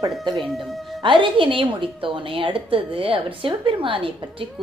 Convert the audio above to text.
படுத்த வேண்டும். அருகினை முடித்தோனே. அடுத்தது அவர் சிவபெருமானை பற்றி.